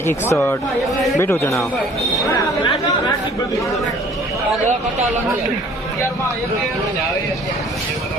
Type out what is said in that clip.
61. મીઠું ચણા.